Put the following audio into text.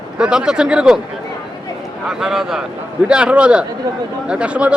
তো দাম চাচ্ছেন কিরকম? 18,000। দুইটা 18,000। আর কাস্টমার?